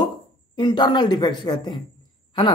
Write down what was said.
Internal defects कहते हैं, है ना।